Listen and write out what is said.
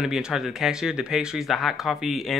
Going to be in charge of the cashier, the pastries, the hot coffee, and